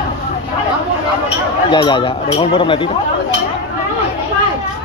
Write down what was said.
Dạ, để con vô trong này tí.